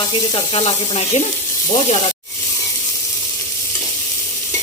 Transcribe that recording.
کے تے تڑکا لا کے بنائیے نا، بہت زیادہ۔